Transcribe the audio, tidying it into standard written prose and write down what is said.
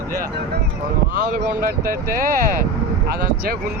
మామూలుగా ఉండట్టయితే అది అంతసేపు.